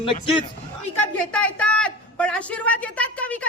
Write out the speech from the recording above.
नक्कीच. विकत घेता येतात, पण आशीर्वाद येतात का विकत?